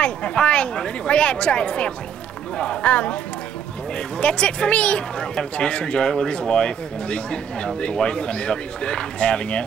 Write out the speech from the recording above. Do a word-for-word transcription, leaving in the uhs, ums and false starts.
On, on my dad's side of the family. Um, that's it for me. Had a chance to enjoy it with his wife, and you know, the wife ended up having it.